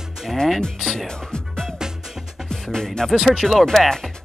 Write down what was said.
And 2, 3. Now, if this hurts your lower back,